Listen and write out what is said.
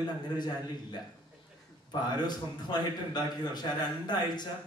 അങ്ങനെ ഒരു ചാനൽ ഇല്ല. അപ്പൊ ആരോ സ്വന്തമായിട്ട് ഉണ്ടാക്കിയത്. പക്ഷെ ആ രണ്ടാഴ്ച.